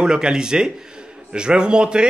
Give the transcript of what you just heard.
Géolocalisé. Je vais vous montrer.